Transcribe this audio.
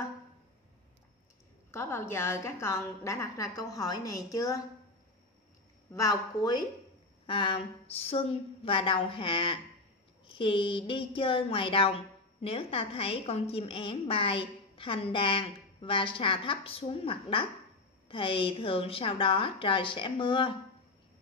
Có bao giờ các con đã đặt ra câu hỏi này chưa? Vào cuối xuân và đầu hạ, khi đi chơi ngoài đồng, nếu ta thấy con chim én bay thành đàn và sà thấp xuống mặt đất, thì thường sau đó trời sẽ mưa.